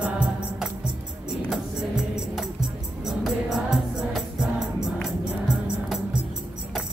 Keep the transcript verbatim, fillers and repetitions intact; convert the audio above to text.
Y no sé dónde vas a estar mañana.